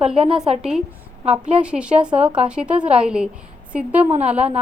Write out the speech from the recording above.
कल्याणासाठी आपल्या शिष्यासह काशीतच राहिले. सिद्ध म्हणाला.